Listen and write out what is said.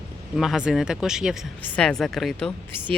Магазини також є, все закрито, всі.